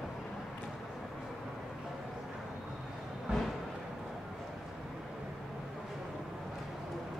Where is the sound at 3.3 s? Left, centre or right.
Centre.